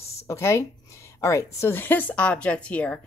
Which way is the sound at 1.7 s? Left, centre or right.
Left.